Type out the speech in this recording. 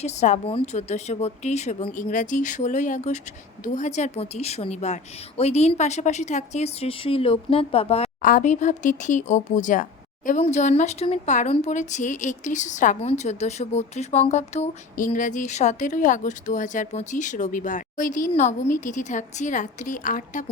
শ্রাবণ 1432 এবং ইংরাজি 16ই আগস্ট 2025 শনিবার। ওই দিন পাশাপাশি থাকছে শ্রী শ্রী লোকনাথ বাবার আবির্ভাব তিথি ও পূজা এবং জন্মাষ্টমীর পারণ পড়েছে 31শে শ্রাবণ 1432 বঙ্গাব্দ, ইংরাজি 17ই আগস্ট 2025 রবিবার। ওই দিন নবমী তিথি থাকছে রাত্রি 8টা।